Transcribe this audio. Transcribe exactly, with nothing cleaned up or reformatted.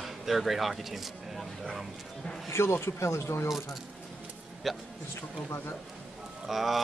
They're a great hockey team. And um, You killed off two penalties during the overtime. Yeah. Just talk about that. Uh,